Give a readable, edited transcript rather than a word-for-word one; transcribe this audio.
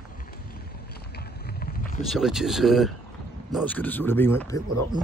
Facilities not as good as it would have been when pit were open.